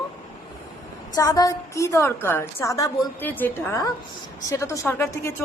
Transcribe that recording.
চাঁদা কি দরকার? চাঁদা বলতে যেটা, সেটা তো সরকার থেকে।